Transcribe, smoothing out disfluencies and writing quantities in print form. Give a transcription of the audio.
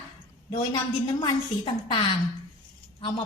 โดยนำดินน้ำมันสีต่างๆ เอามา